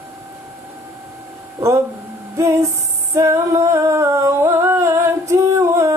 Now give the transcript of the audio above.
رب السماوات.